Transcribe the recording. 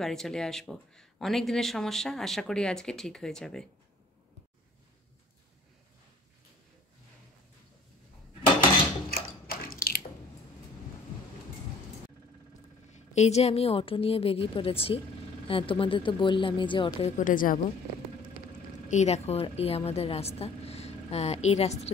বাড়ি চলে আসবো। অনেক দিনের সমস্যা, আশা করি আজকে ঠিক হয়ে যাবে। এই যে আমি অটো নিয়ে বেরিয়ে পড়েছি, তোমাদের তো বললাম এই যে অটোয় করে যাব। এই দেখো, এই আমাদের রাস্তা, এই রাস্তাটা।